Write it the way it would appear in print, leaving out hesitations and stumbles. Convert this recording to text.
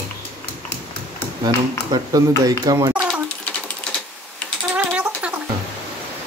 കാരണം പെട്ടെന്ന് ദഹിക്കാൻ വേണ്ടി.